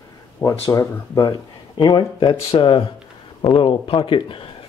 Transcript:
whatsoever. But anyway, that's my little pocket